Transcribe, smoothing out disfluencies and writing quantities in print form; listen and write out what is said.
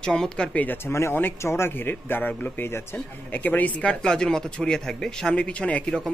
চমৎকার পেয়ে যাচ্ছেন, মানে অনেক চওড়া ঘেরের গারারগুলো পেয়ে যাচ্ছেন, একেবারে স্কার্ট প্লাজোর মতো ছড়িয়ে থাকবে। সামনে পিছনে একই রকম।